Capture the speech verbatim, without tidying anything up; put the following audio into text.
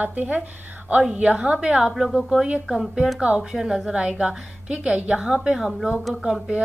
आते हैं और यहाँ पे आप लोगों को ये कंपेयर का ऑप्शन नज़र आएगा, ठीक है। यहाँ पे हम लोग कंपेयर।